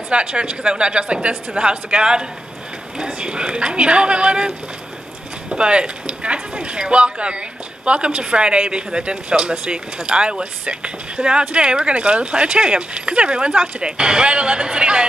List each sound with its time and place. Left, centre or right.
0.1 s speech: right
5.5 s speech: right